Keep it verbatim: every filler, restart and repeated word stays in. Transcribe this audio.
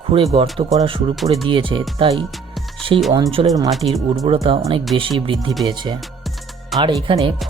খুঁড়ে গর্ত করা শুরু করে দিয়েছে, তাই সেই অঞ্চলের মাটির উর্বরতা অনেক বেশি বৃদ্ধি পেয়েছে। আর এখানে।